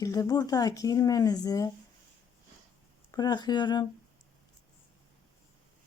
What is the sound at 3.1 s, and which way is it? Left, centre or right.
Speech, centre.